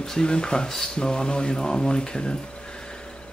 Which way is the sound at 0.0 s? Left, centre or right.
Centre.